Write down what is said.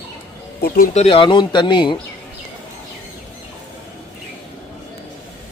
कुठून तरी आणून त्यांनी.